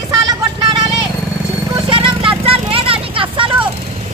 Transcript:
కొట్లాడాలి. చిక్కు శరం లజ్జ లేదా నీకు అస్సలు?